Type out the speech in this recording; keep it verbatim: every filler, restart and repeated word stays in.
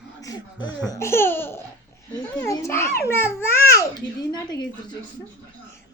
Kediyi, kediyi nerede gezdireceksin?